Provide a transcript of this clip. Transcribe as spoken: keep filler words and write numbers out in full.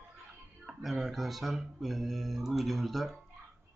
Merhaba arkadaşlar, ee, bu videomuzda.